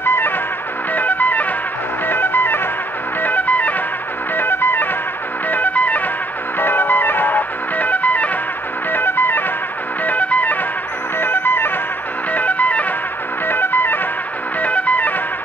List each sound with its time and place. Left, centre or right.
0.0 s music: left
0.9 s music: left
4.4 s music: left
5.5 s music: left
8.9 s music: left
10.0 s music: left
12.3 s music: left
13.5 s music: left
14.6 s music: left